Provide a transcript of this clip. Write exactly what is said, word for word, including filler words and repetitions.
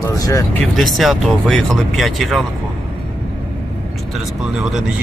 У нас вже пів десятого, виїхали п'ятій ранку. Чотири з половиною години.